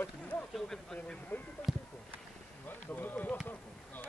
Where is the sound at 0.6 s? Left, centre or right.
Centre.